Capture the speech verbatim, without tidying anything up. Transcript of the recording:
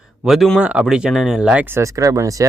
વધુમાં આપણી ચેનલને લાઇક, સબસ્ક્રાઈબ અને શેર.